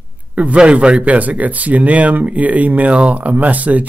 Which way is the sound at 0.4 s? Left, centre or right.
Right.